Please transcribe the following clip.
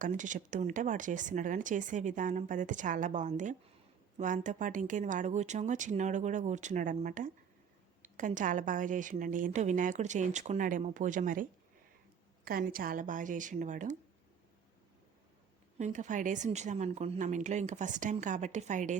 నుంచి చెప్తూ ఉంటే వాడు చేస్తున్నాడు. కానీ చేసే విధానం పద్ధతి చాలా బాగుంది. వానితో పాటు ఇంకేంది, వాడు కూర్చోంగా చిన్నోడు కూడా కూర్చున్నాడు అనమాట. కానీ చాలా బాగా చేసిండండి. ఏంటో వినాయకుడు చేయించుకున్నాడేమో పూజ మరి, కానీ చాలా బాగా చేసిండు వాడు. ఇంకా 5 డేస్ ఉంచుదాం అనుకుంటున్నాం ఇంట్లో. ఇంకా ఫస్ట్ టైం కాబట్టి 5 డేస్.